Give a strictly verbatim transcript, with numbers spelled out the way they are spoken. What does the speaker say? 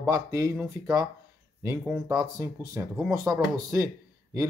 Bater e não ficar em contato cem por cento. Eu vou mostrar pra você ele.